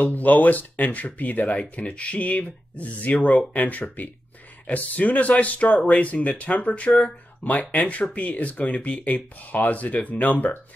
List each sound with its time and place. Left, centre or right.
0.0 s speech: left